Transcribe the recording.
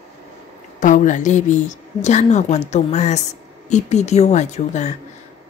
Paula Levy ya no aguantó más y pidió ayuda.